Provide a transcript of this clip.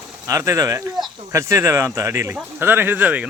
ಆರ್ತಾ ಇದ್ದಾವೆ, ಕಚ್ತಾ ಇದ್ದಾವೆ ಅಂತ ಅಡಿಯಲ್ಲಿ. ಸಾಧಾರಣ ಹಿಡಿದಾವೆ ಈಗ.